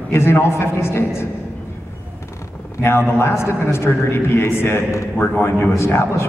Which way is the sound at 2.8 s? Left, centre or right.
Left.